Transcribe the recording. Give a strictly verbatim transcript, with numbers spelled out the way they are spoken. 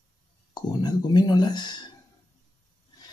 Con unas gominolas.